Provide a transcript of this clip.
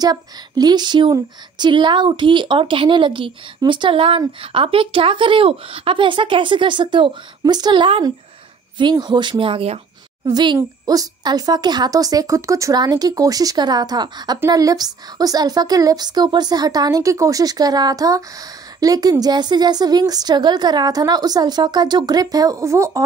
जब ली शिउन चिल्ला उठी और कहने लगी, मिस्टर लान आप ये क्या कर रहे हो, आप ऐसा कैसे कर सकते हो मिस्टर लान। विंग होश में आ गया। विंग उस अल्फा के हाथों से खुद को छुड़ाने की कोशिश कर रहा था, अपना लिप्स उस अल्फा के लिप्स के ऊपर से हटाने की कोशिश कर रहा था, लेकिन जैसे जैसे विंग स्ट्रगल कर रहा था ना, उस अल्फा का जो ग्रिप है वो।